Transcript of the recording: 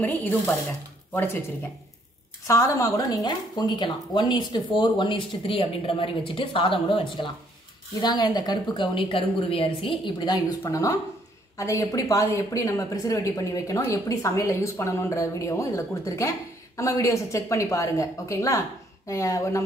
மாதிரி இதுவும் பாருங்கள், உடச்சி வச்சுருக்கேன். சாதமாக கூட நீங்கள் பொங்கிக்கலாம். 1:4 1:3 அப்படின்ற மாதிரி வச்சுட்டு சாதம் கூட வச்சுக்கலாம். இதாங்க இந்த கருப்பு கவுனி கருங்குருவி அரிசி. இப்படி தான் யூஸ் பண்ணணும். அதை எப்படி நம்ம ப்ரிசர்வேட்டிவ் பண்ணி வைக்கணும், எப்படி சமையலில் யூஸ் பண்ணணுன்ற வீடியோவும் இதில் கொடுத்துருக்கேன். நம்ம வீடியோஸை செக் பண்ணி பாருங்கள், ஓகேங்களா? நம்ம.